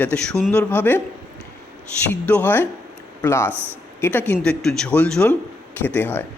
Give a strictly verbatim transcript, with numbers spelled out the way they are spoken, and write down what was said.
যাতে সুন্দরভাবে সিদ্ধ হয়, প্লাস এটা কিন্তু একটু ঝোল ঝোল খেতে হয়।